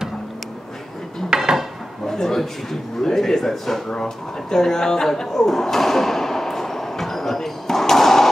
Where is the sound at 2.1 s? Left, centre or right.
Centre.